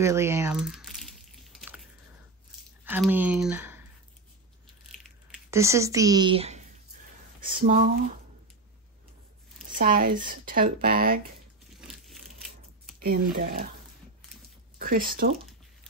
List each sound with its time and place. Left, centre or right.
0.0 s a sound: centre
2.8 s speech: centre
4.9 s a sound: centre
7.3 s speech: right
9.8 s speech: right
13.0 s speech: right
14.8 s speech: right